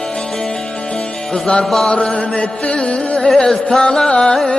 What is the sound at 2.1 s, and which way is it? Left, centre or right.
Music, left.